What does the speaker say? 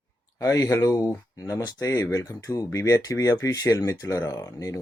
Hi, hello, నమస్తే, welcome to BVR TV official. మిత్రులారా, నేను.